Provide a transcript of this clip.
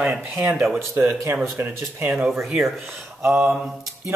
Panda, which the camera's going to just pan over here.